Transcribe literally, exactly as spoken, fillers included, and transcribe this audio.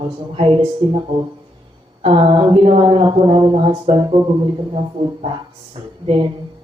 So high risk din ako. Ah, ang ginawa na lang po namin ng husband ko, bumili kami ng food packs. Then,